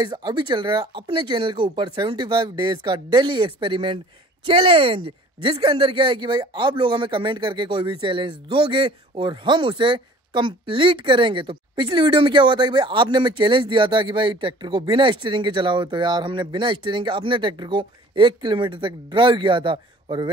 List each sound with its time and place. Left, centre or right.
0.0 s speech: centre